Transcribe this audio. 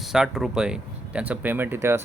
60 रुपये त्यांचं पेमेंट इथे.